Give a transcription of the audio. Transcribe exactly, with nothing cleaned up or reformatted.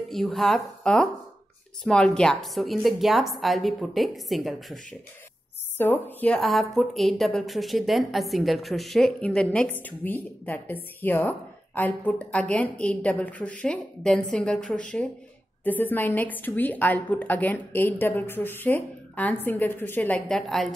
You have a small gap. So in the gaps I'll be putting single crochet. So here I have put eight double crochet, then a single crochet. In the next V, that is here, I'll put again eight double crochet, then single crochet. This is my next V, I'll put again eight double crochet and single crochet. Like that I'll